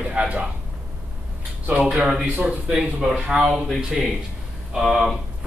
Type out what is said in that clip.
To Agile. So there are these sorts of things about how they change.